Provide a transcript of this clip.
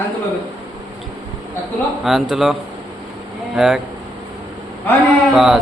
আয়ান তোলো। এক। 5।